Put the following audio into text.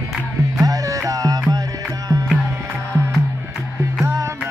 Hare Ram, Hare Ram, Ram.